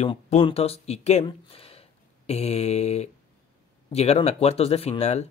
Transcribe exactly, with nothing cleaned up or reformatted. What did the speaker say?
Puntos y que eh, llegaron a cuartos de final.